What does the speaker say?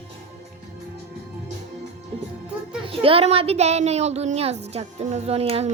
Tuttur. Yoruma bir de ne olduğunu yazacaktınız. Onu yazmayı.